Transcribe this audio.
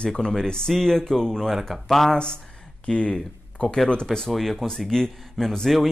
Que eu não merecia, que eu não era capaz, que qualquer outra pessoa ia conseguir, menos eu.